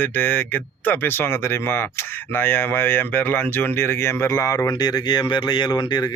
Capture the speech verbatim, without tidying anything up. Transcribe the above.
கெத்தாக பேசுவாங்க தெரியுமா? நான் என் என் பேரில் அஞ்சு வண்டி இருக்குது, என் பேரில் ஆறு வண்டி இருக்குது, என் பேரில் ஏழு வண்டி இருக்குது.